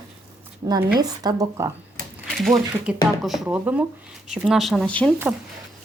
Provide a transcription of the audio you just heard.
на низ та бока. Бортики також робимо, щоб наша начинка.